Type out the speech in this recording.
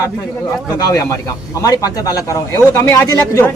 હસ્તક આવે અમારી ગામ, અમારી પંચાયત અલગ કરો, એવું તમે આજે લખજો.